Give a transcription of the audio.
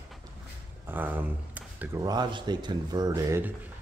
The garage they converted.